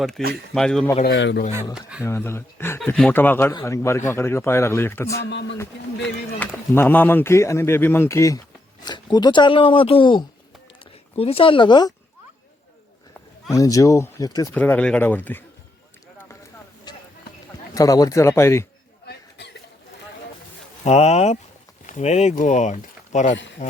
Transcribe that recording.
वरती माझे दोन माकड काय लागले दोघांना. एक मोठा माकड आणि एक बारीक माकड इकडे पाहायला लागले एकटंच. मामा मंकी आणि बेबी मंकी. कुठं चाललं मामा तू? कुठं चाललं ग? आणि जीव एकटेच फिरायला लागले गडावरती. चढा वरती, चढा पायरी. आप व्हेरी गुड. परत.